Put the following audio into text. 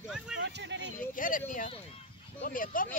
Go, Trinity. Get it, Mia. Go, Mia. Go, Mia.